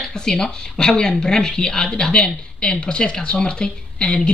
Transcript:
Ka siino waxa weeyaan barnaamijkii aad dhahdeen processka aad soo martay.